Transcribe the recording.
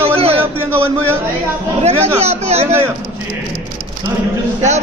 One more, Priyanka, one more. Priyanka, Priyanka. क्या?